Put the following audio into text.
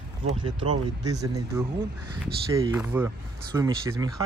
Двохлітровий дизельний двигун, ще й в суміші з механікою.